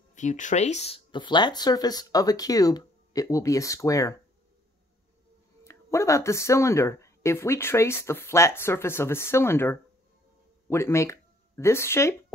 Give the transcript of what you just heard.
If you trace the flat surface of a cube, it will be a square. What about the cylinder? If we trace the flat surface of a cylinder, would it make this shape?